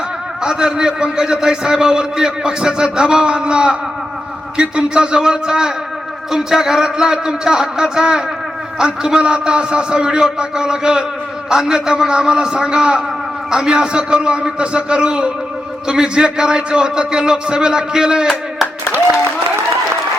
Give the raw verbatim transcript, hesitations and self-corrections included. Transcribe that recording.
आदरणीय पंकजाताई साहेबावरती एक पक्षाचा दबाव आणला की तुमचा जवळचा आहे, तुमच्या घरातला आहे, तुमच्या हक्काचा आहे आणि तुम्हाला आता असा असा व्हिडिओ टाकावा लागल, अन्यथा मग आम्हाला सांगा, आम्ही असं करू, आम्ही तसं करू. तुम्ही जे करायचं होतं ते लोकसभेला केलंय. आता आम्हाला.